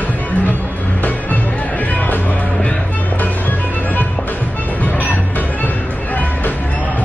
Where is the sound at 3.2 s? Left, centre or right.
Left.